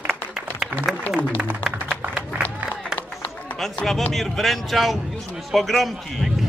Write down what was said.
Pan Sławomir wręczał pogromki.